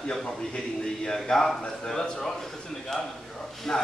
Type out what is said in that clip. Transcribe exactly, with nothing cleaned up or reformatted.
You're probably hitting the uh, garden. At the Well, that's all right. If it's in the garden, it'll be all right. No.